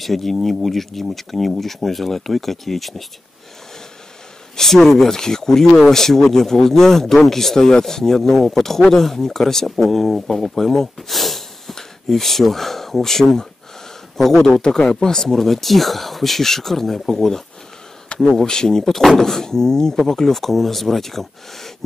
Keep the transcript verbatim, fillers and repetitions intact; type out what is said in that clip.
Один не будешь, Димочка, не будешь, мой золотой котечность. Все, ребятки, Курилова сегодня полдня. Донки стоят, ни одного подхода, ни карася, по-моему, папа поймал. И все. В общем, погода вот такая пасмурно, тихо. Вообще шикарная погода. Ну, вообще ни подходов, ни по поклевкам у нас с братиком.